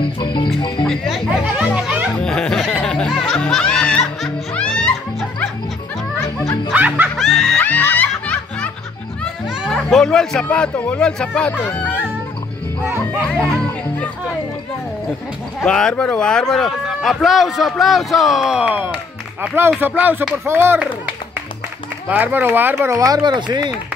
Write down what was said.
Voló el zapato, voló el zapato. Bárbaro, bárbaro. Aplauso, aplauso. Aplauso, aplauso, por favor. Bárbaro, bárbaro, bárbaro, sí.